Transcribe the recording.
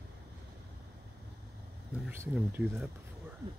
Never seen him do that before.